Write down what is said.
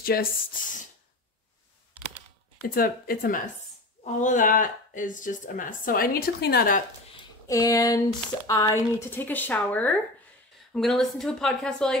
Just, it's a mess. All of that is just a mess. So I need to clean that up and I need to take a shower. I'm gonna listen to a podcast while I